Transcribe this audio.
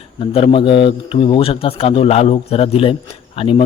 नंतर मग तुम्ही बघू शकता, कांदो लाल होक जरा दिलंय आणि मग.